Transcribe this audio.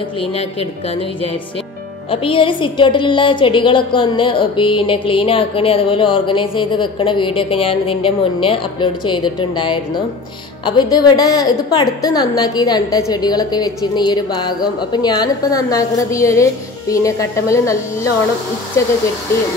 ക്ലീനാക്കി എടുക്കാമെന്ന് വിചാരിച്ച്. അപ്പോൾ ഈ ഒരു സിറ്റൗട്ടിലുള്ള ചെടികളൊക്കെ ഒന്ന് പിന്നെ ക്ലീൻ ആക്കണേ, അതുപോലെ ഓർഗനൈസ് ചെയ്ത് വെക്കണ വീഡിയോ ഒക്കെ ഞാൻ ഇതിന്റെ മുന്നേ അപ്ലോഡ് ചെയ്തിട്ടുണ്ടായിരുന്നു. അപ്പോൾ ഇതിപ്പോൾ അടുത്ത് നന്നാക്കിയതാണ് കേട്ടോ ചെടികളൊക്കെ വെച്ചിരുന്ന ഈ ഒരു ഭാഗം. അപ്പോൾ ഞാനിപ്പോൾ നന്നാക്കണത് ഈ ഒരു പിന്നെ കട്ടമൽ നല്ലോണം ഉച്ചൊക്കെ കെട്ടി.